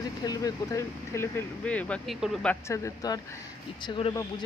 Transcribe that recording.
যে খেলবে, কোথায় ঠেলে ফেলবে বা কী করবে, বাচ্চাদের তো আর ইচ্ছে করে বা বুঝে।